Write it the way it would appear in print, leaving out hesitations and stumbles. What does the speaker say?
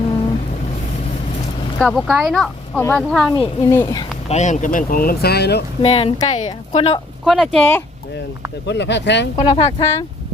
ม กับบ่ไกลเนาะออกมาทางนี้อีนี่ ไปหันกับแม่นของน้ำทรายเนาะ แม่นใกล้คนละแจ แม่นแต่คนละภาคทาง คนละภาคทาง